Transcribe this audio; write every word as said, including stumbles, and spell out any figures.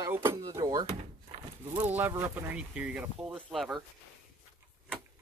I open the door. There's a little lever up underneath here. You gotta pull this lever.